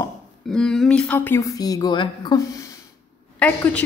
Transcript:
Mi fa più figo, ecco. Eccoci.